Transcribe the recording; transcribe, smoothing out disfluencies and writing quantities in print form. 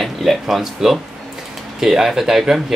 Electrons flow. Okay, I have a diagram here.